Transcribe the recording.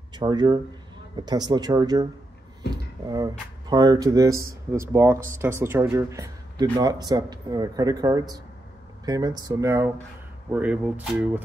Charger, a Tesla charger. Prior to this, this box, Tesla charger, did not accept credit cards payments. So now we're able to, with